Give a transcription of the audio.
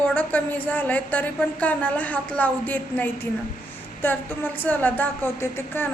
थोडं कमी झालंय तरी पण कानाला हात लावू देत नाही तिनं. तर तुम्हाला चला दाखवते ते काना.